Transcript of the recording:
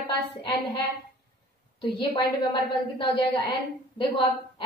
पास n है, तो ये पॉइंट पे हमारे पास कितना हो जाएगा n। देखो आप।